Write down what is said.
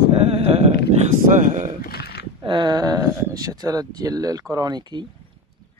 اللي خصه شتلات ديال الكرونيكي.